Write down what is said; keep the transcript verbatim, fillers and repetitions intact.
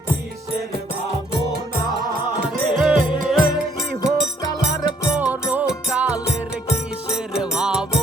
কিসের ভাবনা রে? ইহকালার পরকালের কিসের ভাবনা।